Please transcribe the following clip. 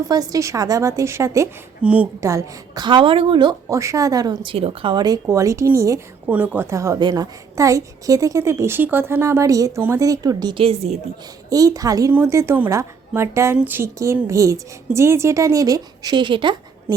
ফার্স্টে সাদা ভাতের সাথে মুগ ডাল। খাবারগুলো অসাধারণ ছিল, খাবারের কোয়ালিটি নিয়ে কোনো কথা হবে না। তাই খেতে খেতে বেশি কথা না বাড়িয়ে তোমাদের একটু ডিটেলস দিয়ে দিই। এই থালির মধ্যে তোমরা mutton, chicken, veg যে যেটা নেবে সে সেটা।